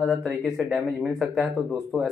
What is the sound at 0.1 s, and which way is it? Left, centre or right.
Speech, centre.